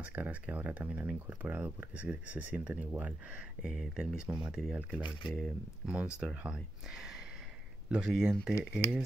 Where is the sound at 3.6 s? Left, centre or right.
Centre.